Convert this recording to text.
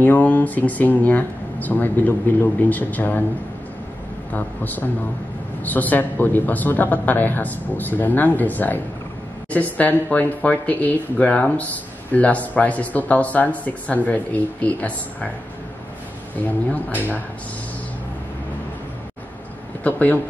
Yung singsing niya. So, may bilog-bilog din siya dyan. Tapos, ano. So, set po, diba? So, dapat parehas po sila ng design. This is 10.48 grams. Last price is 2,680 SR. Ayan yung alahas. Ito po yung